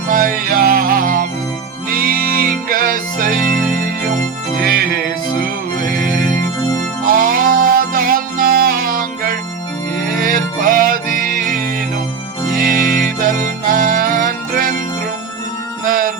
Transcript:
நன்மையாவும் நீங்க செய்யும் இயேசுவே. ஆதால் நாங்கள் ஏற்பதிலும் ஈதல் நன்றென்றும்.